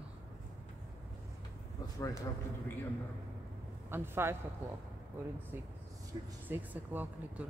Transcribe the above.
That's why I have liturgy now. On 5 o'clock or in 6? 6. 6 o'clock liturgy.